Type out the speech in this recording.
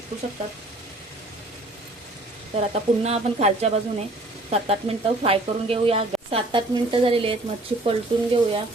बघू शकतात. तर आता पुन्हा आपण खालच्या बाजूने 7-8 मिनटं फ्राय करून घेऊया. 7-8 मिनटं झालेली आहेत, मच्छी पलटून घेऊया.